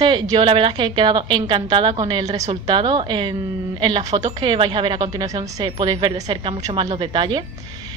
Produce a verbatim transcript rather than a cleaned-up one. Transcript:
Yo la verdad es que he quedado encantada con el resultado. En, en las fotos que vais a ver a continuación se podéis ver de cerca mucho más los detalles.